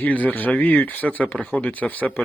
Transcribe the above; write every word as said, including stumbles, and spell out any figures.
Гільзи ржавіють, все це приходиться все.